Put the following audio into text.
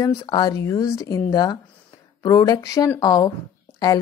Are used in the production of